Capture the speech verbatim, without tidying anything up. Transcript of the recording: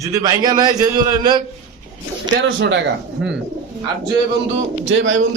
যদি ভাইঙ্গা নেয় যে জোড়া নেক তেরোশো টাকা। হুম। আর যে বন্ধু যে ভাই বন্ধু।